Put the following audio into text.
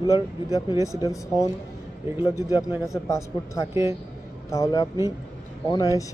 এগুলার যদি আপনি রেসিডেন্স হন, এগুলোর যদি আপনার কাছে পাসপোর্ট থাকে, তাহলে আপনি অনায়াসে।